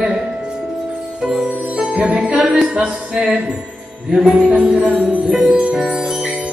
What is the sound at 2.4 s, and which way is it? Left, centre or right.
Music, centre.